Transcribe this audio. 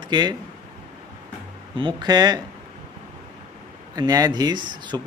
के मुख्य न्यायाधीश।